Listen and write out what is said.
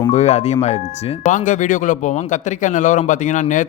ரொம்பவே அதிகமாக இருந்துச்சு. வாங்க வீடியோக்குள்ளே போவோம். கத்திரிக்காய் நிலவரம் பார்த்தீங்கன்னா நேற்று